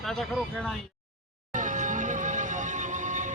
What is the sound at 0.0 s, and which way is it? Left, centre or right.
Speech, centre.